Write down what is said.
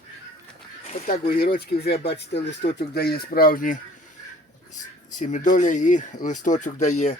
Отак огірочки вже, бачите, листочок дає справжній. Сімідоля і листочок дає.